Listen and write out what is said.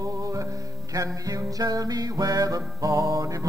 Can you tell me where the bonny